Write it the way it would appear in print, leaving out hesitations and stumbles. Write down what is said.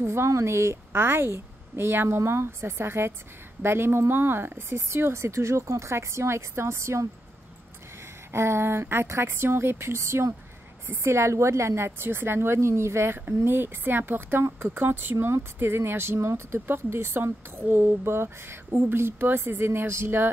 Souvent, on est high, mais il y a un moment, ça s'arrête. Ben, les moments, c'est sûr, c'est toujours contraction, extension, attraction, répulsion. C'est la loi de la nature, c'est la loi de l'univers. Mais c'est important que quand tu montes, tes énergies montent, te portes descendre trop bas. Oublie pas ces énergies-là.